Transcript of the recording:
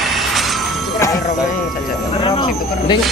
Mending.